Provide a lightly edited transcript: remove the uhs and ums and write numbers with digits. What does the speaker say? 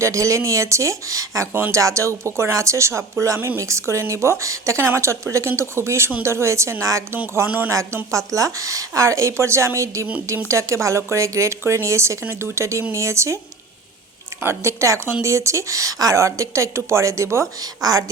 ঢেলে নিয়েছি। এখন যা যা উপকরণ আছে সবগুলো আমি মিক্স করে নিব। দেখেন আমার চটপটিটা কিন্তু খুবই সুন্দর হয়েছে, না একদম ঘন না একদম পাতলা। আর এই পর্যায়ে আমি ডিমটাকে ভালো করে গ্রেট করে নিয়েছি। এখানে দুইটা ডিম নিয়েছি, অর্ধেকটা এখন দিয়েছি আর অর্ধেকটা একটু পরে দেব। আর